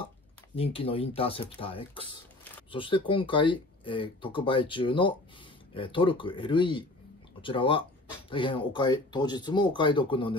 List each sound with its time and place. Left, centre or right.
0.6 s speech: centre